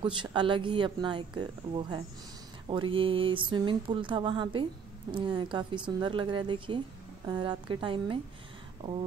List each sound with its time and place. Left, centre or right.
0.0 s speech: centre
2.7 s a sound: centre
5.1 s speech: centre